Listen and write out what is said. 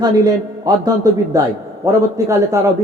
নিলেন অধ্যান্ত বিদ্যায়। পরবর্তীকালে তারা।